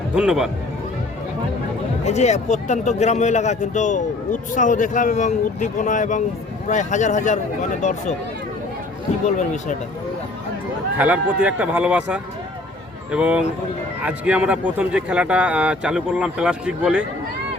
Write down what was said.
ধন্যবাদ। এই যে প্রত্যন্ত গ্রাম্য এলাকা, কিন্তু উৎসাহ দেখলাম এবং উদ্দীপনা এবং প্রায় হাজার হাজার মানে দর্শক, কি বলবেন বিষয়টা? খেলার প্রতি একটা ভালোবাসা এবং আজকে আমরা প্রথম যে খেলাটা চালু করলাম প্লাস্টিক বলে।